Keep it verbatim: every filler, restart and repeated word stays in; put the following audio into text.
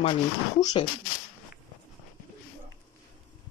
Маленький кушает.